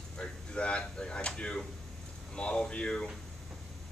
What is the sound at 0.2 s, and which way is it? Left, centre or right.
Speech, centre.